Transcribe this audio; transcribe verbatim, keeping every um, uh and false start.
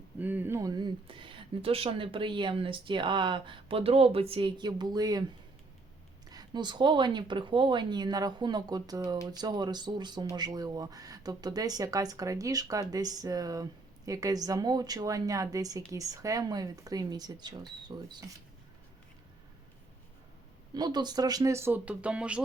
Ну, не то, що неприємності, а подробиці, які були, ну, сховані, приховані на рахунок от е, цього ресурсу, можливо. Тобто десь якась крадіжка, десь е, якесь замовчування, десь якісь схеми. Відкрий місяць, що стосується. Ну, тут страшний суд, тобто, можливо,